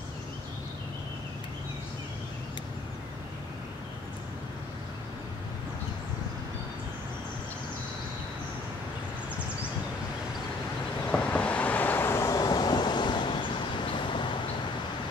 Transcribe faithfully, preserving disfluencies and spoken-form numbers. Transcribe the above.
(no speech)